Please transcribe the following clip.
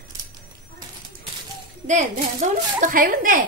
ଦେ, ଦେ, ଦଉନୁ ତ ଖାଇବୁନି, ଦେ।